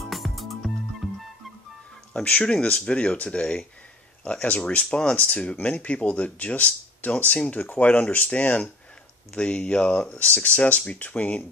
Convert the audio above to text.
I'm shooting this video today as a response to many people that just don't seem to quite understand the success between